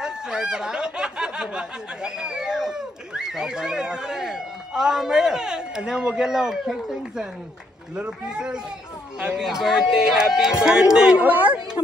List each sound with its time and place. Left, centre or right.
0.0 s speech: centre
11.2 s speech: right